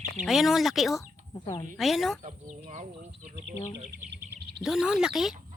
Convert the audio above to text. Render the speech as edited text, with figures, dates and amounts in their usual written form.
Ayan oh, laki oh. Nasaan? Ayan oh. Yung Doon oh, laki.